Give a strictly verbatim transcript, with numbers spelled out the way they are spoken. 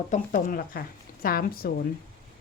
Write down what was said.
ตรงๆล่ะค่ะสามศูนย์